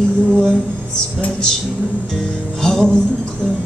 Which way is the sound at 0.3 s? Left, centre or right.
Centre.